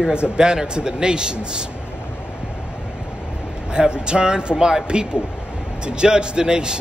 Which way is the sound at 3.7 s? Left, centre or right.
Right.